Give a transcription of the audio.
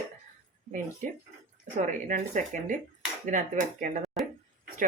Minute, sorry, 2 second ഇതിനകത്ത് വെക്കേണ്ടത്.